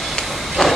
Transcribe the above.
(no speech)